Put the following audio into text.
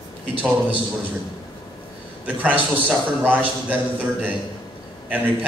He told them this is what is written. The Christ will suffer and rise from the dead on the third day, and repent.